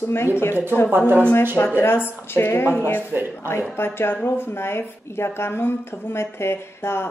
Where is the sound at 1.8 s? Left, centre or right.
Left.